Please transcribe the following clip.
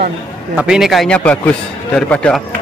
Tapi ini kayaknya bagus daripada.